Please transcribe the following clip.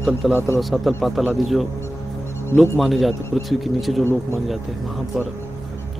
तलातल और रसातल पाताल आदि जो लोक माने जाते, पृथ्वी के नीचे जो लोक माने जाते हैं, वहाँ पर।